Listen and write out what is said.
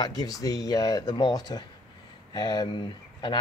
That gives the mortar an